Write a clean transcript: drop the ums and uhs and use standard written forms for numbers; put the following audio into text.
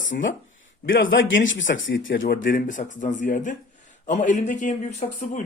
Aslında biraz daha geniş bir saksıya ihtiyacı var derin bir saksıdan ziyade. Ama elimdeki en büyük saksı buydu.